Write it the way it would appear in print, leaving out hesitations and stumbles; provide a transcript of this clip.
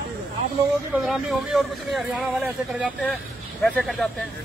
आप लोगों की बदनामी होगी और कुछ नहीं। हरियाणा वाले ऐसे कर जाते हैं, वैसे कर जाते हैं।